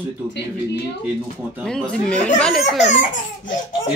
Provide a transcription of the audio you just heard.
Swete w byenveni e nou kontan. Men di men, pale kreyòl.